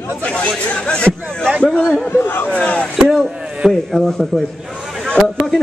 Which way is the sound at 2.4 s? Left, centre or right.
Left.